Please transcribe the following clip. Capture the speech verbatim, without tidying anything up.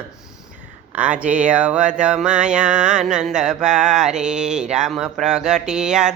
આજે અવધ માયાનંદ ભારે, રામ પ્રગટિયા.